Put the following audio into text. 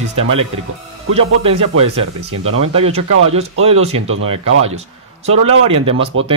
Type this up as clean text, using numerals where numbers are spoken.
Sistema eléctrico, cuya potencia puede ser de 198 caballos o de 209 caballos. Solo la variante más potente.